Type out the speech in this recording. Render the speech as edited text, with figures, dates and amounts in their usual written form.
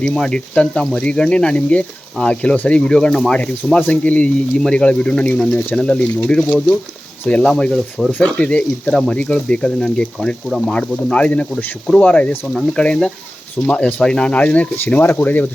ಮಾಡಿಟ್ಟಂಥ ಮರಿಗಳನ್ನೇ ನಾನು ನಿಮಗೆ ಕೆಲವು ಸರಿ ವೀಡಿಯೋಗಳನ್ನ ಮಾಡಿ ಹಾಕಿದ್ದೀನಿ. ಸುಮಾರು ಸಂಖ್ಯೆಯಲ್ಲಿ ಈ ಮರಿಗಳ ವೀಡಿಯೋನ ನೀವು ನನ್ನ ಚಾನಲಲ್ಲಿ ನೋಡಿರ್ಬೋದು. ಸೊ ಎಲ್ಲ ಮರಿಗಳು ಪರ್ಫೆಕ್ಟ್ ಇದೆ. ಈ ಥರ ಮರಿಗಳು ಬೇಕಾದರೆ ನನಗೆ ಕಾಂಟ್ಯಾಕ್ಟ್ ಕೂಡ ಮಾಡ್ಬೋದು. ನಾಳೆ ದಿನ ಕೂಡ ಶುಕ್ರವಾರ ಇದೆ. ಸೊ ನನ್ನ ಕಡೆಯಿಂದ ಸಾರಿ, ನಾನು ನಾಳೆ ದಿನ ಶನಿವಾರ ಕೂಡ ಇದೆ. ಇವತ್ತು.